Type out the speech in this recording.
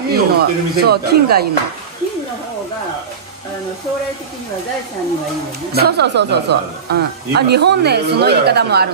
いいの。そう、金がいいの。金の方が将来的には財産にはいいよね。そうそうそうそうそう。うん。あ、日本ね、その言い方もある。